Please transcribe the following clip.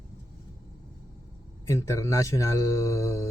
International.